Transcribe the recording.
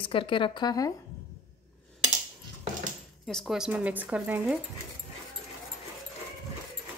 करके रखा है, इसको इसमें मिक्स कर देंगे।